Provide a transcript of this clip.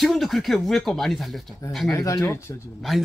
지금도 그렇게 위에 거 많이 달렸죠. 네, 당연히 많이 달려 있죠, 지금. 많이.